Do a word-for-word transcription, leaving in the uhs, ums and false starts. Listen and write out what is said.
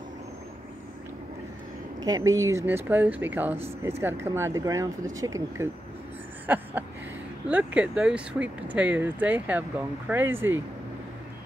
Can't be using this post because it's gotta come out of the ground for the chicken coop. Look at those sweet potatoes. They have gone crazy.